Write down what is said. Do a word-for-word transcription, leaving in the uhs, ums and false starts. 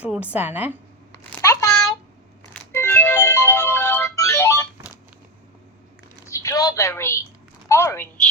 Fruits ആണ്. Bye bye. Strawberry, orange.